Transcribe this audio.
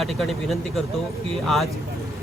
या ठिकाणी विनंती करतो की आज.